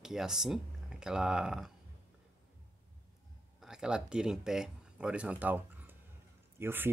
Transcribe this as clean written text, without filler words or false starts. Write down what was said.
Que é assim, aquela tira em pé horizontal. Eu fiz.